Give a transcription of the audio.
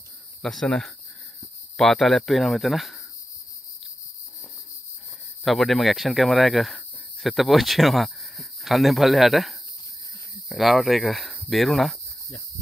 ලස්සන පාතාලයක් පේනවා මෙතන. තව පොඩ්ඩක් මගේ ඇක්ෂන් කැමරා එක සෙත පෝච්චි වෙනවා කන්දෙන් පල්ලෙහාට. වෙලාවට ඒක බේරුණා.